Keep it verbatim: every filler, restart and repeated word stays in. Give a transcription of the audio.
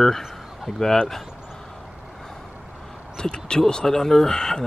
Like that. Take your tool slide under and